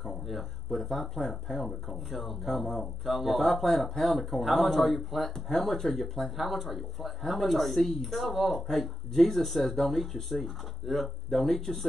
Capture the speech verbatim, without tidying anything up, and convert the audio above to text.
Corn. Yeah. But if I plant a pound of corn, come Come on. on. If Come on. I plant a pound of corn, I'm gonna- How much are you planting? How much are you planting? How much are you planting? How many are you- seeds? Come on. Hey, Jesus says, don't eat your seeds. Yeah. Don't eat your seeds.